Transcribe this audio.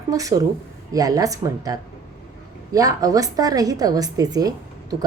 आत्मस्वरूप यालाच म्हणतात. या अवस्थारहित अवस्थेचे तुका.